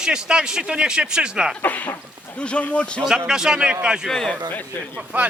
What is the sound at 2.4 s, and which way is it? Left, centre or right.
Speech, left.